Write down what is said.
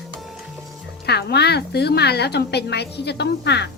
ถามว่าซื้อมาแล้วจำเป็นไหมที่จะต้องตาก